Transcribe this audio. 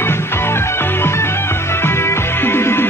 (no speech)